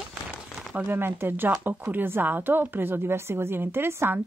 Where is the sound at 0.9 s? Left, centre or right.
Right.